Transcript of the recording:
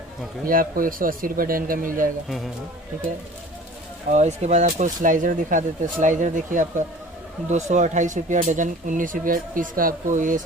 ये आपको 180 रुपये डजन का मिल जाएगा। ठीक है। और इसके बाद आपको स्लाइजर दिखा देते हैं। स्लाइजर देखिए आपका 228 रुपया डजन, 19 रुपया पीस का आपको ये।